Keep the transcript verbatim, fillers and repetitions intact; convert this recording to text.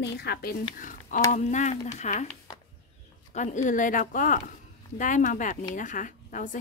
นี้ค่ะเป็นออมนาคนะคะ ก่อนอื่นเลยเราก็ได้มาแบบนี้นะคะ เราจะ